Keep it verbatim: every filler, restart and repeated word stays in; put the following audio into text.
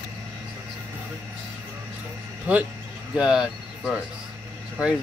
Put God first. Praise.